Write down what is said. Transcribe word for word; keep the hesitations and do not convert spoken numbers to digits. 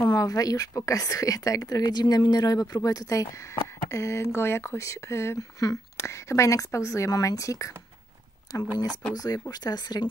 Perfumowe i już pokazuję tak trochę dziwne miny robię, bo próbuję tutaj y, go jakoś... Y, hmm. Chyba jednak spauzuję momencik. Albo i nie spauzuję, bo już teraz ręka.